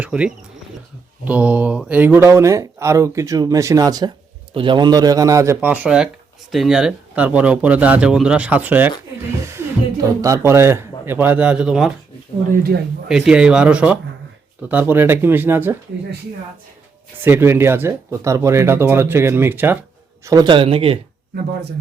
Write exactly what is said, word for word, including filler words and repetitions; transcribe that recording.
করি। তো এই গোডাউনে আরও কিছু মেশিন আছে। তো যেমন ধরো এখানে আছে পাঁচশো এক স্ট্রেঞ্জারের, তারপরে ওপরেতে আছে বন্ধুরা সাতশো এক। তো তারপরে এপারে আছে তোমার এটিআই বারোশো। তো তারপরে এটা কি মেশিন আছে? সে টোয়েন্টি আছে। তো তারপরে এটা তোমার হচ্ছে মিক্সচার ষোলো চালের নাকি? না, বারো।